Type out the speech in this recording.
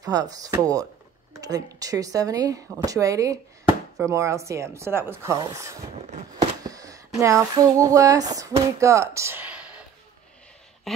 Puffs for, I think, 270 or 280 for more LCM. So that was Coles. Now for Woolworths, we got, I